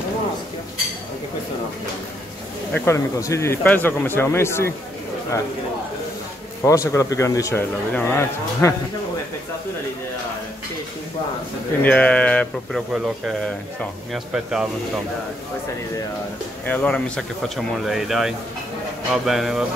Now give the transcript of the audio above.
Anche questo è un ottimo. E quale mi consigli? Di peso come siamo messi? Forse quella più grandicella, vediamo un attimo. Diciamo come pezzatura l'ideale, 6,50. Quindi è proprio quello che insomma, mi aspettavo, insomma. Dai, questo è l'ideale. E allora mi sa che facciamo lei, dai. Va bene, va bene.